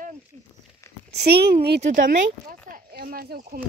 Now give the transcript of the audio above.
Sim, e tu também? Nossa, mas eu como.